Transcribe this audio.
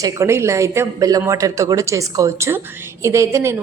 చేయకుండా ఇలా అయితే బెల్లం వాటర్తో కూడా చేసుకోవచ్చు. ఇదైతే నేను.